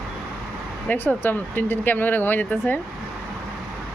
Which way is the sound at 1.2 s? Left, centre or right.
Left.